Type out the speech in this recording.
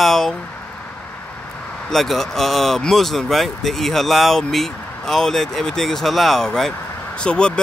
Like a Muslim, right? They eat halal meat, all that, everything is halal, right? So what